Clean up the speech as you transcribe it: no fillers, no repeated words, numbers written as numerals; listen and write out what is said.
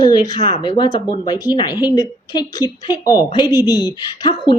เลยค่ะ ไม่ว่าจะบนไว้ที่ไหนให้นึกให้คิดให้ออกให้ดีๆ ถ้าคุณ